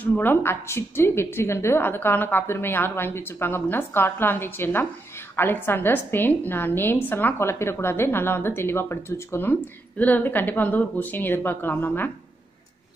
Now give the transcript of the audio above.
மூலம் அச்சிட்டு வெற்றி கண்டு அதுக்கான காப்புரிமை யார் வாங்கி வச்சிருப்பாங்க அப்படின்னா ஸ்காட்லாந்தை சேர்ந்த அலெக்சாண்டர் ஸ்பெயின். நேம்ஸ் எல்லாம் குழப்பிடக்கூடாது, நல்லா வந்து தெளிவாக படிச்சு வச்சுக்கணும். இதுல இருந்து கண்டிப்பாக வந்து ஒரு கொஸ்டின் எதிர்பார்க்கலாம் நம்ம.